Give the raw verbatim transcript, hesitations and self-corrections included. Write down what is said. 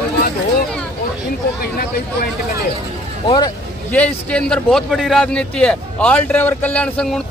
हो और इनको कहीं ना कहीं पॉइंट मिले। और ये इसके अंदर बहुत बड़ी राजनीति है। ऑल ड्राइवर कल्याण संघ।